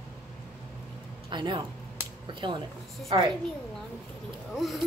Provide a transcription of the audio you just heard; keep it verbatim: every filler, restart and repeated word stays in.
I know. We're killing it. All This is gonna right. be a long video.